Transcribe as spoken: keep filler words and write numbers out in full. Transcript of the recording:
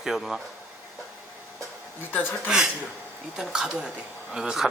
할게요, 누나. 일단 설탕을 줄여. 일단 가둬야 돼. 아, 가-